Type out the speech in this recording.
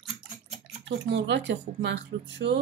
تخم مرغا که خوب مخلوط شد.